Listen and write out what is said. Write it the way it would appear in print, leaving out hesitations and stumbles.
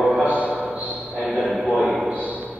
Customers and employees.